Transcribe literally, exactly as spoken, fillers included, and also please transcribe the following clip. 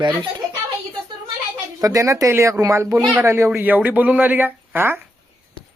आता हे काय बाई, इथंच तर रुमाल आहे त्या दिवशी. तर दे ना त्याला एक रुमाल. बोलून का राहिली एवढी एवढी बोलून राहिली का? हा.